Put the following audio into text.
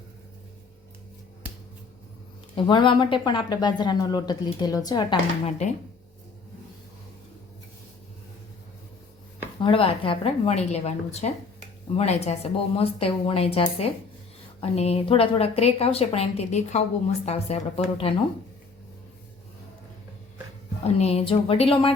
વણવા માટે પણ આપણે બાજરાનો લોટ જ લીધેલો છે અટામણ માટે. હળવા હાથે આપણે વણી લેવાનું છે. વણાઈ જશે, બહુ મસ્ત એવું વણાઈ જશે અને થોડા થોડા ક્રેક આવશે, પણ એનાથી દેખાવ બહુ મસ્ત આવશે આપણા પરોઠાનો. અને જો વડીલો માટે.